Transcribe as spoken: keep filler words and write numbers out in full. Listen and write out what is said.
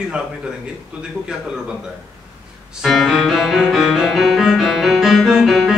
राग में करेंगे तो देखो क्या कलर बनता है।